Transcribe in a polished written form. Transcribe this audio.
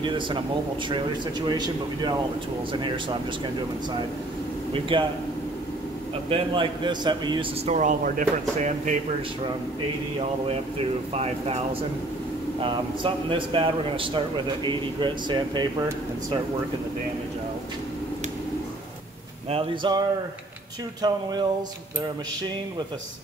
Do this in a mobile trailer situation, but we do have all the tools in here, so I'm just gonna do them inside. We've got a bin like this that we use to store all of our different sandpapers from 80 all the way up through 5,000. Something this bad, we're gonna start with an 80 grit sandpaper and start working the damage out. Now these are two-tone wheels. They're machined with a